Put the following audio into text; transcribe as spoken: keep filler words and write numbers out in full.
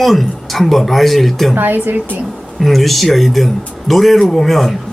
삼 번 라이즈 일 등. 라이즈 일 등. 음, 유씨가 이 등. 노래로 보면.